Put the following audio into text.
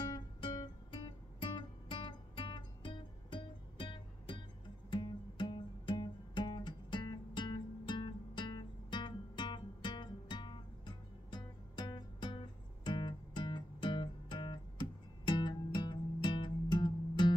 (no speech)